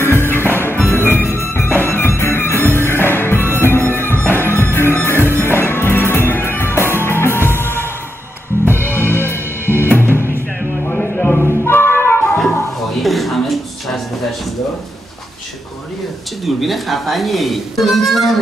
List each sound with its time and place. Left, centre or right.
0.0 s music: left
0.4 s music: right
0.8 s music: left
10.9 s a sound: centre
11.3 s music: left
13.0 s a sound: centre
16.4 s speech: centre